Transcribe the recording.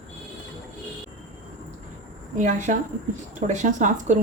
या अशा थोड्याशा साफ करून.